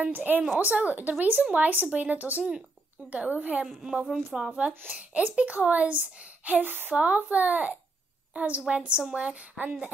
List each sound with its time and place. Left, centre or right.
0.0 s speech: right
4.1 s a woman's voice: centre
4.5 s speech: right
6.9 s speech: right